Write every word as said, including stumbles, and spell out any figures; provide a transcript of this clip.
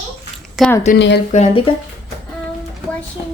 કાં તુની હેલ્પ કરા દીકા? Um, washing.